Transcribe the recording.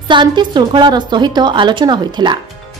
ଶାନ୍ତି ଶୃଙ୍ଖଳାର ସହିତ ଆଲୋଚନା ହୋଇଥିଲା।